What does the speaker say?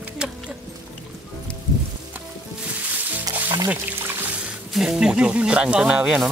នេះ អូ ចូលក្រាញ់ទៅណាវា?